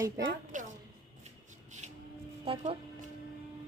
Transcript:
টাইপের। দেখো।